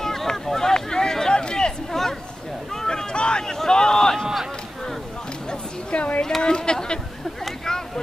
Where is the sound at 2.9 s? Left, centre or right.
Left.